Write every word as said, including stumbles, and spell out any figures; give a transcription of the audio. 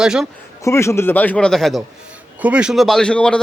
Collection খুবই সুন্দর। বালিশ কভারটা দেখায় দাও, খুবই সুন্দর বালিশের কভারটা।